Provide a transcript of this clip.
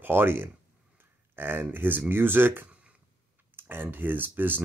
Partying. And his music and his business.